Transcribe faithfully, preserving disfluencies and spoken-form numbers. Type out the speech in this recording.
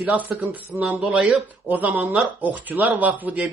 Silah sıkıntısından dolayı o zamanlar Okçular Vakfı diye.